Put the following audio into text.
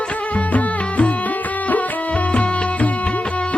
(no speech)